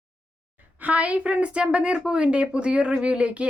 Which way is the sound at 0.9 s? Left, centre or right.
Right.